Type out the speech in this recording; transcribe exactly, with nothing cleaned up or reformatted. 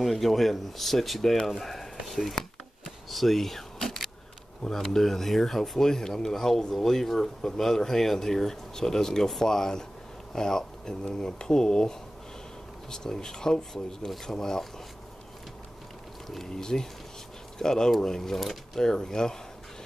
I'm gonna go ahead and set you down so you can see what I'm doing here, hopefully. And I'm gonna hold the lever with my other hand here so it doesn't go flying out. And then I'm gonna pull. This thing hopefully is gonna come out pretty easy. It's got O-rings on it. There we go.